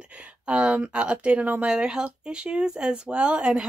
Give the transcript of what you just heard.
I'll update on all my other health issues as well and